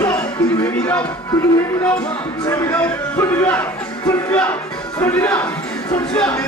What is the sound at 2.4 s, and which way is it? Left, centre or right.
Speech, centre.